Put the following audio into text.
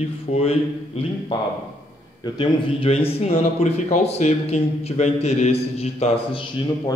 Foi limpado. Eu tenho um vídeo aí ensinando a purificar o sebo. Quem tiver interesse de estar assistindo pode.